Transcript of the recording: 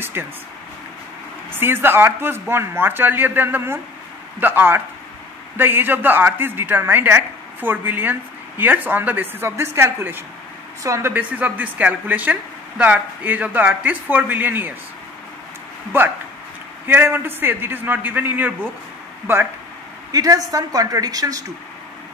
Distance. Since the Earth was born much earlier than the Moon, the age of the Earth is determined at 4 billion years on the basis of this calculation. So on the basis of this calculation, the age of the Earth is 4 billion years. But here I want to say that it is not given in your book, but it has some contradictions too.